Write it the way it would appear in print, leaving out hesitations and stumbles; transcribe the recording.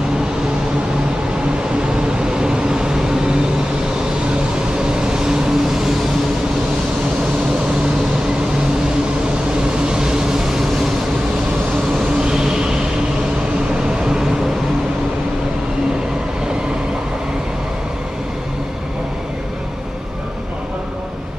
(no speech)